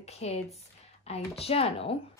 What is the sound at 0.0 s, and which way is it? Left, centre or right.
Speech, left.